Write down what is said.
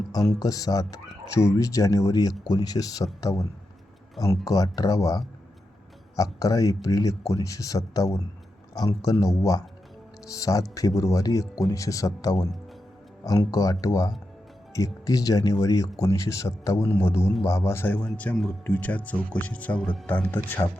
अंक 7, 24 जानेवारी 1957. अंक 18वा, 11 एप्रिल 1957. अंक 9वा, 7 फेब्रुवारी 1957. अंक 8वा, 31 जानेवारी 1957मधून बाबासाहेबांच्या मृत्यूच्या चौकशीचा वृत्तांत छापला.